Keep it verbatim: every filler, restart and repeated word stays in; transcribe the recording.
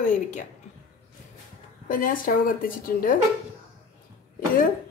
വേവിക്കാം. അപ്പം ഞാൻ സ്റ്റൗ കത്തിച്ചിട്ടുണ്ട്. ഇത്.